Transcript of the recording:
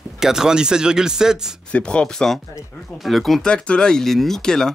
97,7, c'est propre ça. Hein. Le contact là, il est nickel. Hein.